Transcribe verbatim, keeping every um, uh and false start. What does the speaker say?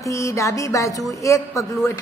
ડાબી બાજુ એક પગલું.